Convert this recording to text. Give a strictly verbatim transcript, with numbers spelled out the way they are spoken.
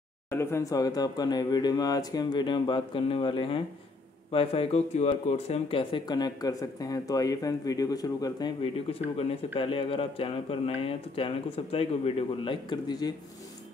Hello friends, स्वागत है आपका नए वीडियो में। आज के हम वीडियो में बात करने वाले हैं वाईफाई को क्यूआर कोड से हम कैसे कनेक्ट कर सकते हैं। तो आइए फ्रेंड्स, वीडियो को शुरू करते हैं। वीडियो को शुरू करने से पहले अगर आप चैनल पर नए हैं तो चैनल को सब्सक्राइब और वीडियो को लाइक कर दीजिए।